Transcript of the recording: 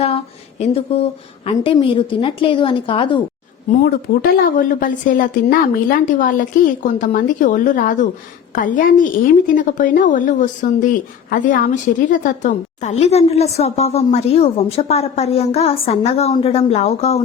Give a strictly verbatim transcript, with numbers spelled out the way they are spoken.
ఎందుకు అంటే మీరు తినట్లేదు అని కాదు. మూడు పూటలా ఒళ్ళు బలిసేలా తిన్నా మీలాంటి వాళ్ళకి కొంతమందికి ఒళ్ళు రాదు. కళ్యాణి ఏమి తినకపోయినా ఒళ్ళు వస్తుంది. అది ఆమె శరీరతత్వం. తల్లిదండ్రుల స్వభావం మరియు వంశపారపర్యంగా సన్నగా ఉండడం, లావుగా.